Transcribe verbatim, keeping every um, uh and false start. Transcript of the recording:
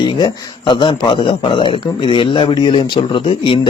அதுதான் பாதுகாப்பானதாக இருக்கும். இது எல்லா வீடியோலையும் சொல்கிறது. இந்த.